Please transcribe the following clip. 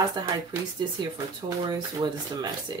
That's the High Priestess here for Taurus? What is the message?